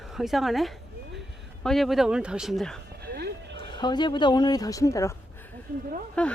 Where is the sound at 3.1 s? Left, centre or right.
Right.